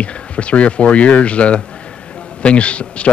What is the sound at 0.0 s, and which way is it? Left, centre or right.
Speech, left.